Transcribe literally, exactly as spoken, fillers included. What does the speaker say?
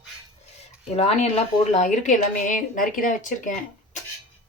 இதில் ஆனியன்லாம் போடலாம், இருக்குது எல்லாமே நறுக்கி தான் வச்சுருக்கேன்.